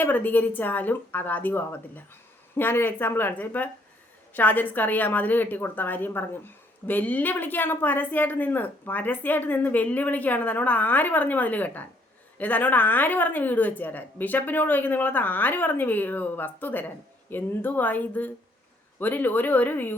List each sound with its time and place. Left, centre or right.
0.0 s a woman's voice: left